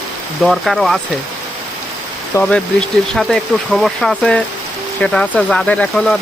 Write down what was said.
দরকারও আছে। তবে বৃষ্টির সাথে একটু সমস্যা আছে, সেটা হচ্ছে যাদের এখনও